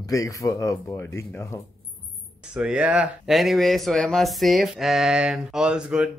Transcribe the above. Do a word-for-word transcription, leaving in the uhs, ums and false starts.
Big for her body now. So yeah. Anyway, so Emma's safe and all's good.